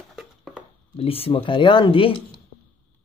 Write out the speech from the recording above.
Bellissimo Cariandi.